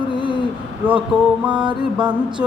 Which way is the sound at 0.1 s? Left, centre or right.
Left.